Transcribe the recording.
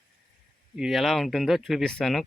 ఇది ఎలా ఉంటుందో చూపిస్తాను.